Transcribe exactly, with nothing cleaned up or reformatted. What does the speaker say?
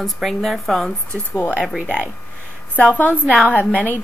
Bring their phones to school every day. Cell phones now have many